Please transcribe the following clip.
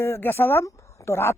গেছিলাম। তো রাত।